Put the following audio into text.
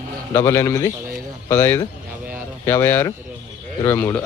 88 15 56 23.